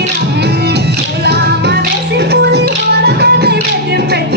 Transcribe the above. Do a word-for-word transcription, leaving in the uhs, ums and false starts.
పూల మాలేసి పులిహోర నైవేద్యం పెట్టి.